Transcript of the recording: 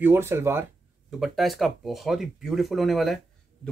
Pure salwar, दुपट्टा इसका बहुत ही beautiful होने वाला है।